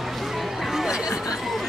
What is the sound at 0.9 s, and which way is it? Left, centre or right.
Chatter, right.